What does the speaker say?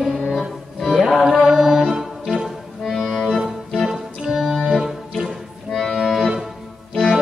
Пьяна.